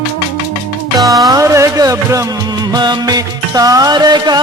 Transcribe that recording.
താരക ബ്രഹ്മമേ താരക.